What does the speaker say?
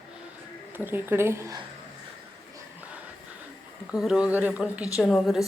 तर इकडे घर वगैरे पण, किचन वगैरे.